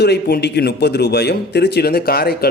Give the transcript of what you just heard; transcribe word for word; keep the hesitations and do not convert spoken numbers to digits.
பூண்டிக்கு முப்பது ரூபாயும், திருச்சியிலிருந்து காரைக்கால்.